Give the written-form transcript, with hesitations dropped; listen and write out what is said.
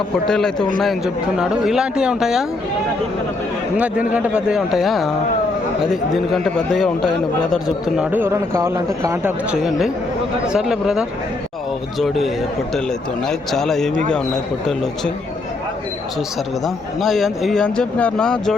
పొట్టేళ్ళు అయితే ఉన్నాయని చెప్తున్నాడు. ఇలాంటివి ఉంటాయా? ఇంకా దీనికంటే పెద్దవి ఉంటాయా? అది దీనికంటే పెద్దగా ఉంటాయని బ్రదర్ చెప్తున్నాడు. ఎవరైనా కావాలంటే కాంటాక్ట్ చేయండి. సర్లే బ్రదర్. ఒక జోడి పొట్టేళ్ళు అయితే ఉన్నాయి, చాలా హెవీగా ఉన్నాయి పొట్టేళ్ళు వచ్చి. చూస్తారు కదా. నా ఎంత చెప్పినారు నా జోడి?